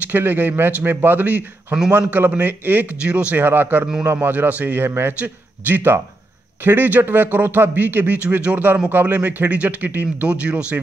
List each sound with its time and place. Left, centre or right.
0.1 s speech: right
3.0 s speech: centre
3.4 s speech: right
4.0 s a man's voice: right
4.3 s speech: right